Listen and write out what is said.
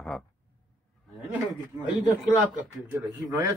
Aha. Ja nie wiem, gdzie A idę w klapkach, pierdzielę. Zimno jest.